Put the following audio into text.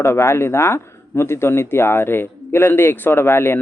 Value தான் 196. இதுலேருந்து எக்ஸோட வேல்யூ என்ன?